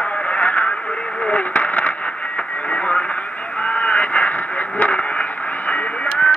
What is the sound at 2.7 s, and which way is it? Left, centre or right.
Radio, left.